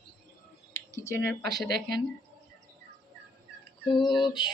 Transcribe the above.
কিচেনের পাশে দেখেন খুব।